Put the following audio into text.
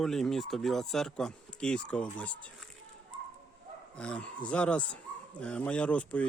Місто Біла Церква, Київська область. Зараз моя розповідь.